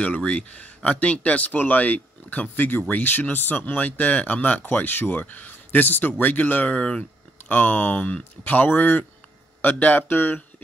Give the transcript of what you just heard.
Auxiliary. I think that's for like configuration or something like that. I'm not quite sure. This is the regular power adapter.